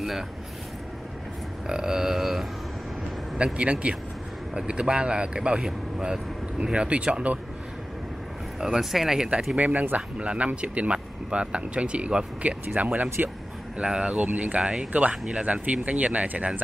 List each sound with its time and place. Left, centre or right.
1.7 s speech: centre
3.3 s speech: right
8.5 s speech: centre
9.6 s speech: right
13.7 s speech: centre
14.2 s speech: right
14.6 s speech: centre
14.9 s speech: right